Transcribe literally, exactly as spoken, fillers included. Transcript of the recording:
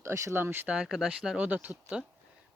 Aşılamıştı arkadaşlar. O da tuttu.